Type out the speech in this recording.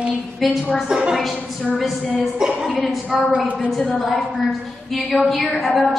You've been to our celebration services, even in Scarborough, you've been to the life groups. You'll hear about